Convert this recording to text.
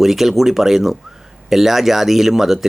ഒരിക്കൽ കൂടി പറയുന്നു, എല്ലാ ജാതിയിലും മതത്തിലും.